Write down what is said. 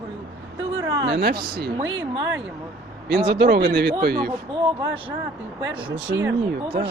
Толерантно. Не на всі. Ми маємо Він за дороги не один відповів. одного поважати в першу чергу. Розумію, так.